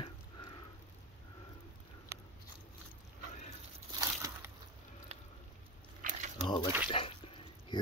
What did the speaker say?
Oh, look at that.